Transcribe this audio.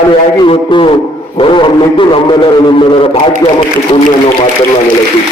ಆಗಿ ಇವತ್ತು ಹೊರಹೊಮ್ಮಿದ್ದು ನಮ್ಮೆಲ್ಲರ ನಿಮ್ಮೆಲ್ಲರ ಭಾಗ್ಯ ಮತ್ತು ಪುಣ್ಯ ಅನ್ನೋ ಮಾತನ್ನು ನಾನು ಹೇಳಕ್ಕೆ.